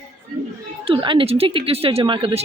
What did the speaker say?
Dur anneciğim, tek tek göstereceğim arkadaşlar.